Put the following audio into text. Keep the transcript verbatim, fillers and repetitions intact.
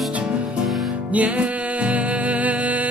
Nie.